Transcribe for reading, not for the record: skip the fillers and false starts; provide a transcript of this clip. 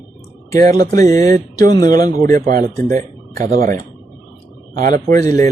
കേരളത്തിലെ ഏറ്റവും നീളം കൂടിയ പാലത്തിന്റെ കഥ പറയാം. ആലപ്പുഴ ജില്ലയിലെ.